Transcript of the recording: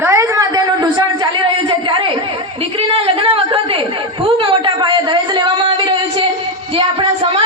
દહેજ માટેનું દૂષણ ચાલી રહ્યું છે, ત્યારે દીકરીના લગ્ન વખતે ખૂબ મોટા પાયે દહેજ લેવામાં આવી રહ્યું છે, જે આપણા સમાજ.